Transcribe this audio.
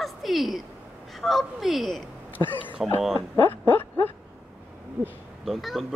Justin, help me. Come on. Don't.